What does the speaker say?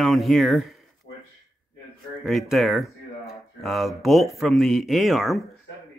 Down here, right there, bolt from the A-arm.